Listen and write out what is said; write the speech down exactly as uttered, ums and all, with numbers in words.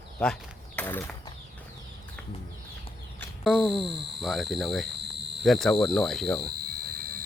ไปมาเลย อืม โอ้มาเลยพี่น้องเอ้ยเพื่อนสาวอดหน่อยพี่น้อง